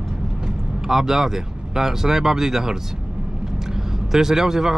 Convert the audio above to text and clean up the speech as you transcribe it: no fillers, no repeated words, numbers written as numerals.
Abdalate. Dar să n-ai update la hărți. Trebuie să le iau să-i fac.